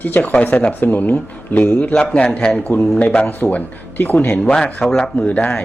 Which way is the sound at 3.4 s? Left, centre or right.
Left.